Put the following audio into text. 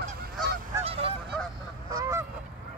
(no speech)